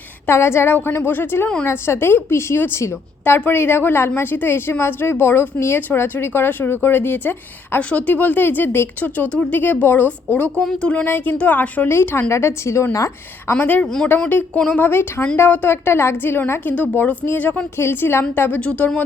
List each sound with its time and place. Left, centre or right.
0.3 s a woman's voice: left
7.8 s speech: centre
10.6 s speech: centre
10.8 s speech: left
11.9 s a woman's voice: left
13.5 s speech: left
13.8 s speech: centre
14.3 s a woman's voice: left
17.7 s a woman's voice: left